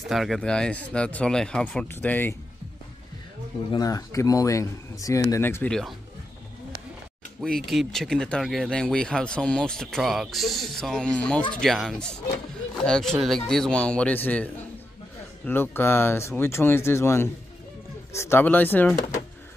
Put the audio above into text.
Target, guys. That's all I have for today. We're gonna keep moving. See you in the next video. We keep checking the Target and we have some monster trucks, some monster jams. I actually like this one. What is it? Look, guys, which one is this one? Stabilizer?